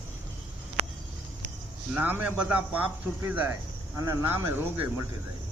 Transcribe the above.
નામે બધા પાપ છૂટી જાય અને નામે રોગે મટી જાય.